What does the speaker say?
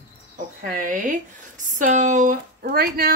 Okay, so right now